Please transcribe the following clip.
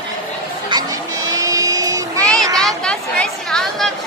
Hey, that's racing. I love.